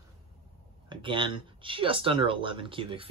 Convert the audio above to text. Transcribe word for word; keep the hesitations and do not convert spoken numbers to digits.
Again, just under eleven cubic feet.